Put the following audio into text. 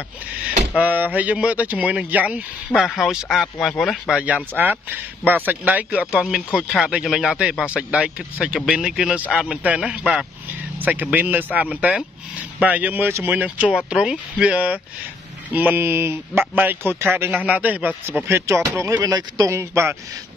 ហើយយើងមើលទៅជាមួយនឹងយ៉ាន់បាទហើយស្អាតបងប្អូនណាបាទយ៉ាន់ស្អាតបាទសាច់ដែកគឺអត់ទាន់មានខូចខាតទេចំណុចណាទេបាទសាច់ដែកសាច់កាប៊ីននេះគឺនៅស្អាតមែនតើណាបាទសាច់កាប៊ីននៅស្អាតមែនតើបាទយើងមើលជាមួយនឹងជ័រត្រង់វាមិនបាក់បែកខូចខាតឯណាស់ណាទេបាទប្រភេទជ័រត្រង់នេះវានៅខ្ទង់បាទ។